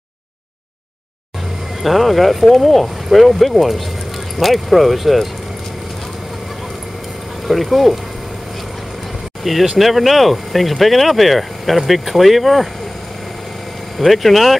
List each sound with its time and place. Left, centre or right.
1.8 s speech: centre
7.4 s speech: centre
9.4 s speech: centre
13.9 s speech: centre